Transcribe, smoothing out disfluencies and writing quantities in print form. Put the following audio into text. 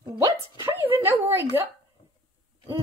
What? How do you even know where I go?